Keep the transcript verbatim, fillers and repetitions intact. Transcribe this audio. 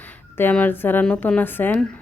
তো আমার যারা নতুন আছেন।